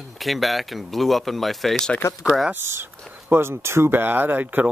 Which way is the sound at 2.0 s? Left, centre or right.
Left.